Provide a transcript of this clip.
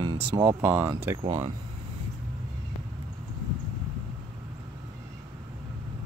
Small pond, take one.